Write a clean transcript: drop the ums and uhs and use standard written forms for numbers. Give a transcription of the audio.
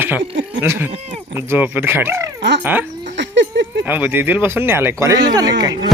झोपेत गाडी. हा हा, दीदीला बसून नाही आलाय, कॉलेजला आलाय काय?